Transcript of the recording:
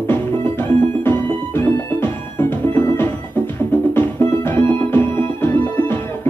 (no speech)